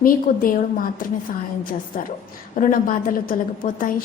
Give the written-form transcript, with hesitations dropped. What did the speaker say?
మీకు దేవుడు మాత్రమే సహాయం చేస్తారు. రుణ బాధలు తొలగిపోతాయి.